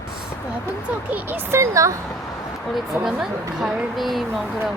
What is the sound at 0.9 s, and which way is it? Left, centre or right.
Speech, right.